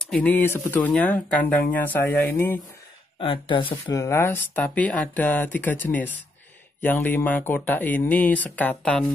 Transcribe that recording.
Ini sebetulnya kandangnya saya ini ada 11, tapi ada 3 jenis. Yang 5 kotak ini sekatan.